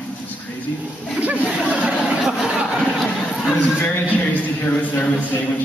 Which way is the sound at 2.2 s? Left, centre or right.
Centre.